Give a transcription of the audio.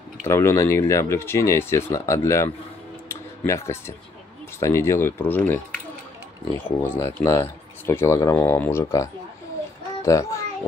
Травлена не для облегчения, естественно, а для мягкости. Просто они делают пружины, нихуя его знает, на 100-килограммового мужика. Так.